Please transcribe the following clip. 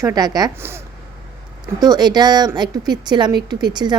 টাকা। তো এটা একটু পিচ্ছিল, আমি একটু পিচ্ছিল।